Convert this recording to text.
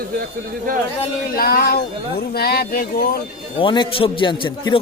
লাউ, বেগুন, অনেক সবজি আনছেন। কিরকম?